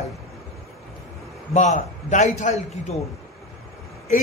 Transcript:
বা diethyl ketone.